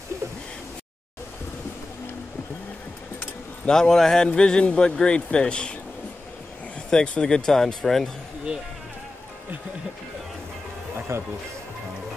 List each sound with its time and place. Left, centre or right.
3.6 s speech: centre
6.9 s speech: centre
11.1 s speech: right